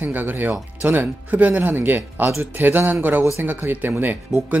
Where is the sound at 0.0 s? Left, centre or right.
Right.